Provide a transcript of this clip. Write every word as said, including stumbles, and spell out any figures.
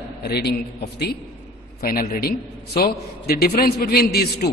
Reading of the final reading. So the difference between these two.